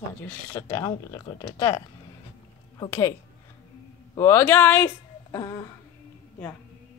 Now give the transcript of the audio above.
I just shut down because I could do that. Okay. Well, guys. Yeah.